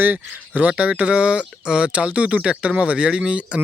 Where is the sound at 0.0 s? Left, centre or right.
Right.